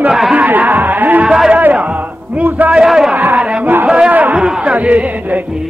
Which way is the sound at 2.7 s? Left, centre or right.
Centre.